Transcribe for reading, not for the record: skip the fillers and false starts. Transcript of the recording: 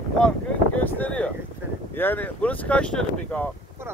Farkı gösteriyor. Yani burası kaç dönüm peki abi?